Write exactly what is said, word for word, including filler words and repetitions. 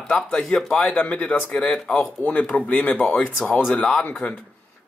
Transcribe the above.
Adapter hier bei, damit ihr das Gerät auch ohne Probleme bei euch zu Hause laden könnt.